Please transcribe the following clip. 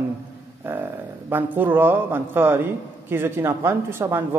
bann qurra, bann qari, ki zot inn aprann tou sa bann